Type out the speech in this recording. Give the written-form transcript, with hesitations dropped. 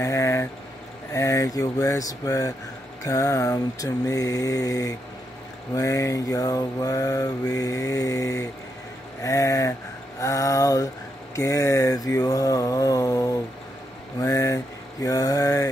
Hand and you whisper, come to me when you're worried, and I'll give you hope when you're hurting.